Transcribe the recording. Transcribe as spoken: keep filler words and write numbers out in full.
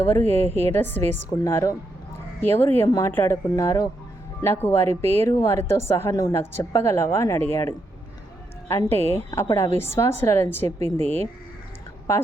ఎవరు ఏ ఏ డ్రెస్ వేసుకున్నారో, ఎవరు ఏం మాట్లాడుకున్నారో నాకు వారి పేరు వారితో సహా నువ్వు నాకు చెప్పగలవా అని అడిగాడు. అంటే అప్పుడు ఆ విశ్వాసురాలని చెప్పింది.